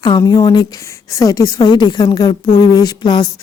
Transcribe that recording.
আমিও অনেক স্যাটিসফাইড এখানকার পরিবেশ প্লাস।